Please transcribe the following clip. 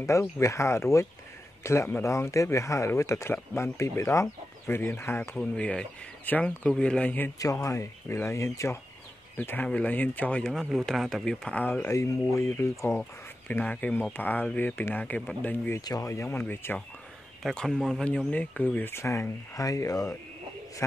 ទៅវាហើររួចធ្លាក់ម្ដងទៀតវាហើររួចតែធ្លាក់បានពីរបីដងវារៀនហើរខ្លួនវាហើយអញ្ចឹងគឺវាលែងហ៊ានចុះហើយវាលែងហ៊ានចុះដូចថាវាលែងហ៊ានចុះអញ្ចឹងលុះត្រាតែវាផ្អើលអីមួយឬក៏ពីណាគេមកផ្អើលវាពីណាគេបណ្ដេញវាចុះអីចឹងមិនវាចុះតែខុនមនរបស់ខ្ញុំនេះគឺវាសាងហើយ។